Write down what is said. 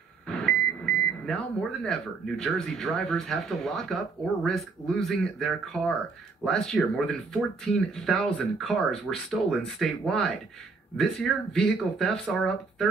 Now more than ever, New Jersey drivers have to lock up or risk losing their car. Last year, more than 14,000 cars were stolen statewide. This year, vehicle thefts are up